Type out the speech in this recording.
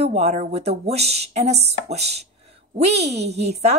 The water with a whoosh and a swoosh. Whee, he thought.